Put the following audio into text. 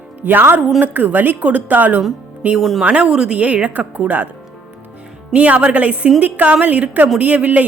யார் உனக்கு வலி கொடுத்தாலும் நீ உன் மன உறுதியை இழக்கக்கூடாது. நீ அவர்களை சிந்திக்காமல் இருக்க முடியவில்லை.